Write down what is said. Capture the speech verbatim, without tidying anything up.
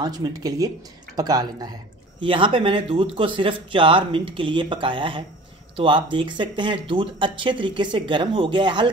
पाँच मिनट के लिए पका लेना है। यहाँ पे मैंने दूध को सिर्फ चार मिनट के लिए पकाया है। तो आप देख सकते हैं दूध अच्छे तरीके से गर्म हो गया है। हल्का।